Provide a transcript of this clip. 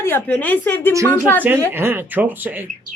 Yapıyorsun. En sevdiğim mantar Çünkü sen diye. Ha, çok.